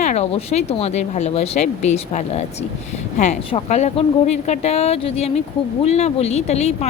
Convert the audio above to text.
আর অবশ্যই তোমাদের ভালোবাসায় বেশ ভালো আছি। হ্যাঁ, সকাল এখন ঘড়ির কাঁটা যদি আমি খুব ভুল না বলি তাহলে এই